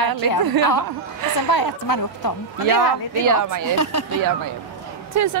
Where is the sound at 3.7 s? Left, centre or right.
Left.